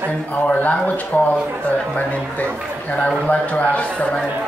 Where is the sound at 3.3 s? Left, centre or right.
Left.